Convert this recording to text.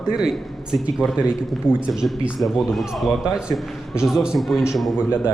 Це ті квартири, які купуються вже після вводу в експлуатацію, вже зовсім по-іншому виглядають.